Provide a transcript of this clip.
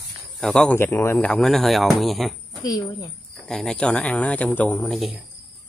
Rồi có con vịt em gọng nó hơi ồn nha ha. Kêu nha. Đây nó cho nó ăn nó ở trong chuồng nó gì.